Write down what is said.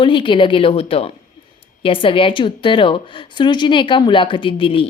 ही केलं गेलं होतं. या सगळ्याची उत्तरं सुरुचीने एका मुलाखतीत दिली.